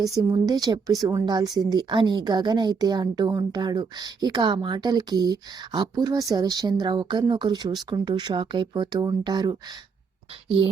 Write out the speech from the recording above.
ముందే చెప్పేసి ఉండాల్సింది అని గగన్ అయితే అంటూ ఉంటాడు. ఇక ఆ మాటలకి అపూర్వ, శరశ్చంద్ర ఒకరినొకరు చూసుకుంటూ షాక్ అయిపోతూ ఉంటారు.